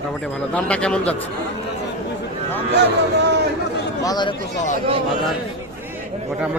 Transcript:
মোটামুটি ভালো। দামটা কেমন যাচ্ছে? বাজারে তো বাজার মোটামুটি।